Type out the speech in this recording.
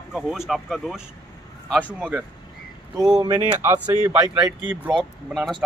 आपका होस्ट, आपका दोस्त आशु मगर। तो मैंने आज से बाइक राइड की ब्लॉग बनाना।